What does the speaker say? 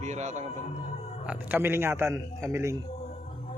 Birata nga banda. At Camiling atan, Camiling.